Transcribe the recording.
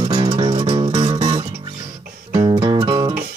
(no speech)